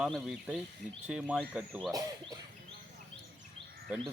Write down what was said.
வீட்டை நிச்சயமாய் கட்டுவார். 2.